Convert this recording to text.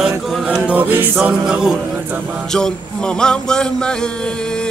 Ngo bison me ul matama. Jon mama ngwés me.